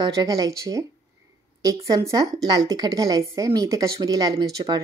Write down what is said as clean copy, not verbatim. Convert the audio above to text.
Powder घालायची आहे. 1 चमचा लाल तिखट घालायचं आहे. मी इथे काश्मीरी लाल मिरची पावडर.